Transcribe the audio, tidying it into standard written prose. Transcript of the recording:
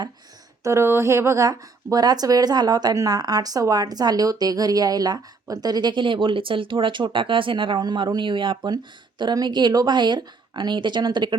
तर हे बघा, बराच वेळ झाला होता त्यांना, 8, 8:15 झाले होते घरी यायला. पण तरी देखील हे बोलले, चल थोडा छोटा का असेना राऊंड मारून येऊया आपण. तर आम्ही गेलो बाहेर आणि त्याच्यानंतर इकडे.